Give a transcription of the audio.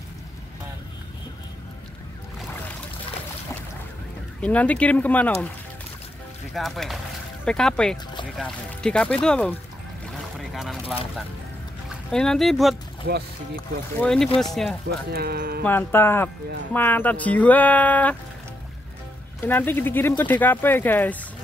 Ini nanti kirim kemana, Om? DKP. PKP. DKP. DKP itu apa, Om? Dinas Perikanan Kelautan. Ini nanti buat bos, ini bos. Oh, ini bosnya. Bosnya. Mantap. Ya. Mantap jiwa. Ini nanti kita kirim ke DKP, guys.